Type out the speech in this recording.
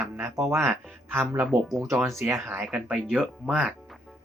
นะเพราะว่าทำระบบวงจรเสียหายกันไปเยอะมาก